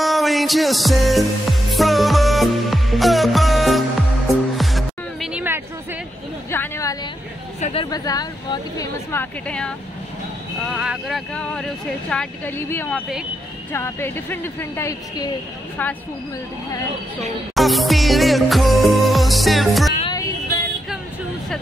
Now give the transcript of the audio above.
Angel sent from up above. Mini metro से जाने वाले हैं सदर बाज़ार, बहुत ही फेमस मार्केट है यहाँ आगरा का, और उसे चाट गली भी है वहाँ पे एक, जहाँ पे different different types के फास्ट फूड मिलते हैं। तो welcome to.